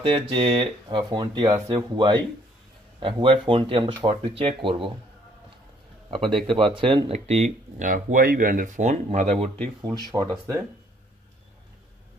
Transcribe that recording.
যে ফোনটি আছে হুয়াই ফোনটি আমরা শর্টটি চেক করব। আপনারা দেখতে পাচ্ছেন একটি হুয়াই ব্র্যান্ডের ফোন, মাদারবোর্ডটি ফুল শর্ট আছে।